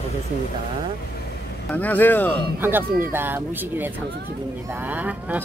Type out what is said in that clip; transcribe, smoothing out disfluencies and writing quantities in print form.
보겠습니다. 안녕하세요. 반갑습니다. 무식인의 장수TV입니다.